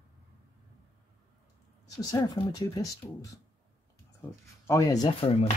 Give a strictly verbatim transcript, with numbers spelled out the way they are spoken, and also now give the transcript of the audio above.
So Seraphim with two pistols. I thought, oh yeah, Zephyrim with a